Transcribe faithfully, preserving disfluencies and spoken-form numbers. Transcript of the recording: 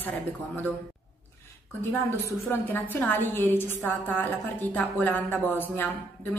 Sarebbe comodo. Continuando sul fronte nazionale, ieri c'è stata la partita Olanda-Bosnia.